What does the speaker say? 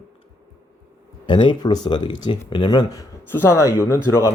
Na 플러스가 되겠지. 왜냐면 수산화 이온은 들어가면